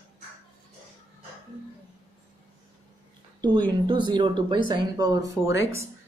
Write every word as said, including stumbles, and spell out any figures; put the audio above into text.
Two into zero to pi sine power four x.